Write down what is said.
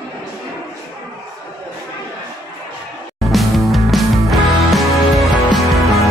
(no speech)